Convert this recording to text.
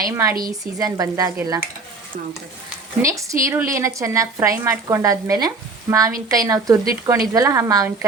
ಮಾಡಿ ಈ ಸೀಸನ್ ಬಂದಾಗೆಲ್ಲ. ನೆಕ್ಸ್ಟ್ ಈರುಳ್ಳಿಯನ್ನು ಚೆನ್ನಾಗಿ ಫ್ರೈ ಮಾಡ್ಕೊಂಡಾದ್ಮೇಲೆ ಮಾವಿನಕಾಯಿ ನಾವು ತುರಿದಿಟ್ಕೊಂಡಿದ್ವಲ್ಲ, ಆ ಮಾವಿನಕಾಯಿ.